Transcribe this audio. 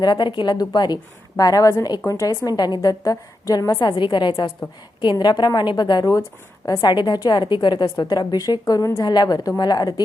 तारखेला दुपारी 12 वाजून 39 मिनिटांनी दत्त जन्म साजरी करायचा असतो. केंद्राप्रमाणे बघा, रोज 10:30ची आरती करत असतो. तर अभिषेक करून झाल्यावर तुम्हाला आरती.